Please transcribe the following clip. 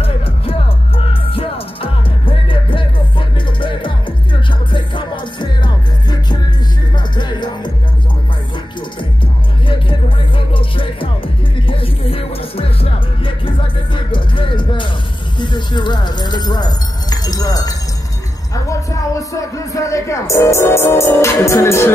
Yeah, I ran that bag up, fuck nigga bag out. Still tryna take off my head out. Still killing this shit, my bag out. Diamonds on my fight, rock you a bank out. Yeah, can't the rank up, no check out. Hit the gas, you can hear when I smash out. Yeah, please like that nigga, hands down. Keep this shit right, man. Let's ride. Let's ride. At one time, what's up, Glizzy, let go. Let's turn this shit.